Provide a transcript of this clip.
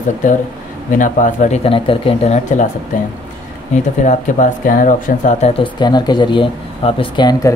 सकते हैं और बिना पासवर्ड के कनेक्ट करके इंटरनेट चला सकते हैं। नहीं तो फिर आपके पास स्कैनर ऑप्शन आता है, तो स्कैनर के ज़रिए आप स्कैन कर।